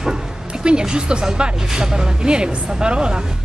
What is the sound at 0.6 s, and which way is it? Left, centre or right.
Speech, right.